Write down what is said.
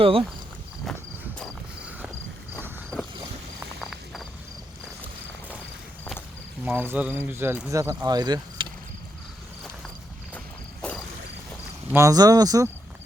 Oğlum. Manzaranın güzelliği zaten ayrı. Manzara nasıl?